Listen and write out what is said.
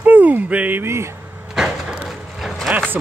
Boom, baby. That's some